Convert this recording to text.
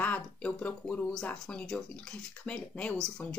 Eu procuro usar fone de ouvido, que aí fica melhor, né? Eu uso fone de